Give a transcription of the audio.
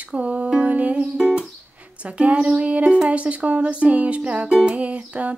Escolher. Só quero ir a festas com docinhos pra comer, tanto.